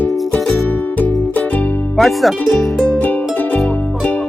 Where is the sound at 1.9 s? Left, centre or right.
Centre.